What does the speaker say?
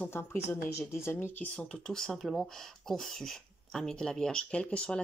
Sont emprisonnés. J'ai des amis qui sont tout simplement confus. Amis de la Vierge, quelle que soit la